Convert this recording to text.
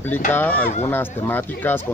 Explica algunas temáticas.